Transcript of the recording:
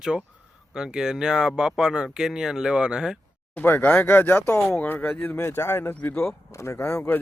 છો, કારણ કે ત્યાં બાપાના કેનિયન લેવાના હે. ભાઈ, ગાય ગાય જાતો હું, કારણ કે હજી મેં ચાય નથી પીધો અને ગાયો ગાય.